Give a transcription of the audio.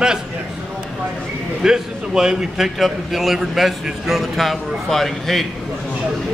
Messages. This is the way we picked up and delivered messages during the time we were fighting in Haiti.